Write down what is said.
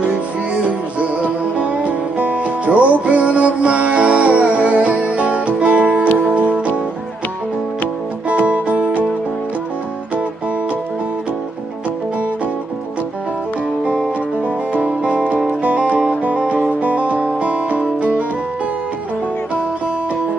Refuse to open up my eyes.